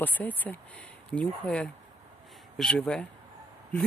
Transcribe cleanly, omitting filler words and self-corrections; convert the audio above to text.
Пасеться, нюхає, живе.